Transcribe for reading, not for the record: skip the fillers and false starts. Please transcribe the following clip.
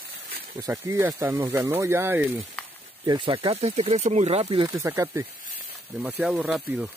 Pues aquí hasta nos ganó ya el zacate. Este crece muy rápido, este zacate. Demasiado rápido.